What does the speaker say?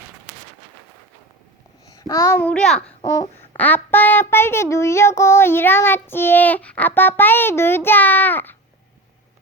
아, 우리야, 아빠야 빨리 놀려고 일어났지. 아빠 빨리 놀자.